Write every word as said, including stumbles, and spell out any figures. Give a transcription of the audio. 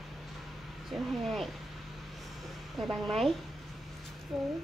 Số hai. Rồi bằng mấy? Bốn.